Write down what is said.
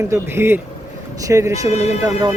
কিন্তু ভিড়, সেই দৃশ্যগুলো কিন্তু আমরা।